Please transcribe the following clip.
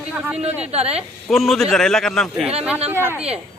নদীর ধারে। কোন নদীর ধারে? এলাকার নাম কি? গ্রামের নাম হাতিয়ে।